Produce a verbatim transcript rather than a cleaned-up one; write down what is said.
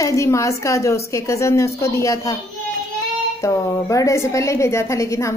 है जी मांस का, जो उसके कज़न ने उसको दिया था, तो बर्थडे से पहले ही भेजा था, लेकिन हम।